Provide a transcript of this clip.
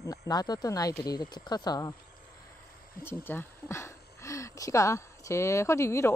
놔뒀던 아이들이 이렇게 커서 진짜 키가 제 허리 위로.